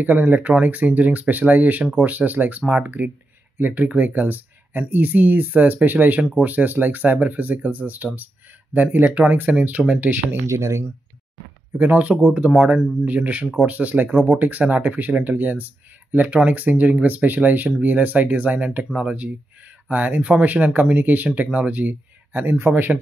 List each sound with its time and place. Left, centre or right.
0.0 s speech: right
9.1 s speech: right
10.4 s speech: right
11.8 s speech: right
12.4 s speech: centre
14.1 s speech: centre
14.4 s speech: right
16.3 s speech: right
18.9 s speech: right
19.9 s speech: right